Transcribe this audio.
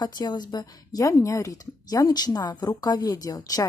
Хотелось бы, я меняю ритм. Я начинаю в рукаве делать часть.